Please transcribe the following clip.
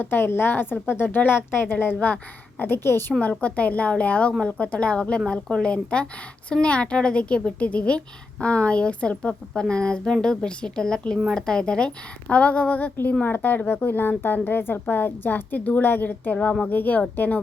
ಇಲ್ಲ, ಸ್ವಲ್ಪ ದೊಡ್ಡವಳಾಗ್ತಾ ಇದ್ದಾಳೆ ಅಲ್ವಾ, ಅದಕ್ಕೆ ಯಶು ಮಲ್ಕೋತಾ ಇಲ್ಲ. ಅವಳು ಯಾವಾಗ ಮಲ್ಕೋತಾಳೆ ಆವಾಗಲೇ ಮಲ್ಕೊಳ್ಳಿ ಅಂತ ಸುಮ್ಮನೆ ಆಟ ಆಡೋದಕ್ಕೆ ಬಿಟ್ಟಿದ್ದೀವಿ. ಇವಾಗ ಸ್ವಲ್ಪ ಪಾಪ ನನ್ನ ಹಸ್ಬೆಂಡು ಬೆಡ್ಶೀಟೆಲ್ಲ ಕ್ಲೀನ್ ಮಾಡ್ತಾ ಇದ್ದಾರೆ. ಆವಾಗವಾಗ ಕ್ಲೀನ್ ಮಾಡ್ತಾ ಇರಬೇಕು, ಇಲ್ಲ ಅಂತ ಅಂದರೆ ಸ್ವಲ್ಪ ಜಾಸ್ತಿ ಧೂಳಾಗಿರುತ್ತೆ ಅಲ್ವಾ, ಮಗುಗೆ ಹೊಟ್ಟೆ ನೋವು.